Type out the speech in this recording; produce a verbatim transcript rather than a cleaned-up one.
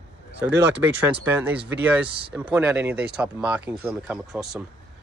So we do like to be transparent in these videos and point out any of these type of markings when we come across them.